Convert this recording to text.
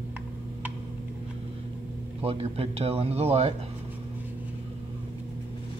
Plug your pigtail into the light.